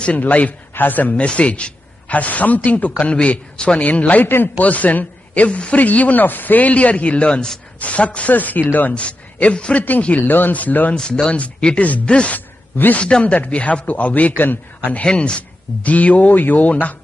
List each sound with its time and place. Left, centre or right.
0.2 s a man's voice: left
1.2 s a man's voice: left
8.9 s a man's voice: left
11.0 s a man's voice: centre
12.4 s a sound: left
13.0 s a man's voice: left
15.0 s a man's voice: centre